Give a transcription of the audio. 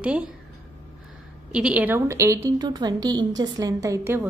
ఇది around 18 to 20 inches length అయితే.